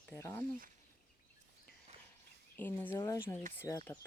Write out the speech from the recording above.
Рано. І незалежно від свята.